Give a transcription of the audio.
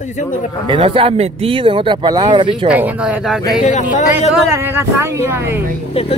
Que no se has metido en otras palabras, bicho. Está diciendo de $3 gastar, mira, ve.